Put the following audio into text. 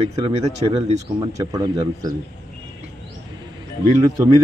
వ్యక్తుల మీద చర్యలు తీసుకోమని చెప్పడం జరుగుతుంది. వీళ్ళు 9.